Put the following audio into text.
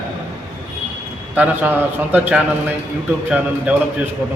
తన సొంత ఛానల్ని, YouTube channel develop చేసుకోవడం.